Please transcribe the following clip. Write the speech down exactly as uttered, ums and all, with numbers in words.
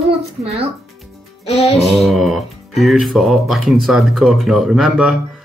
Wants to come out. Oh, beautiful. Oh, back inside the coconut. Remember,